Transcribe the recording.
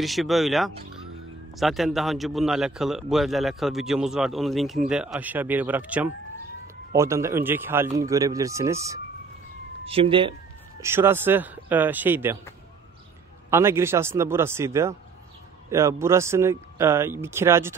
Girişi böyle. Zaten daha önce bununla alakalı, bu evle alakalı videomuz vardı. Onun linkini de aşağı bir yere bırakacağım. Oradan da önceki halini görebilirsiniz. Şimdi şurası şeydi. Ana giriş aslında burasıydı. Burasını bir kiracı